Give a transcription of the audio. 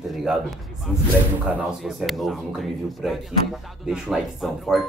Tá ligado? Se inscreve no canal se você é novo, nunca me viu por aqui. Deixa um likezão forte.